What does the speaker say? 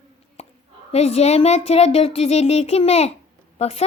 Ve JM-452M. Baksana.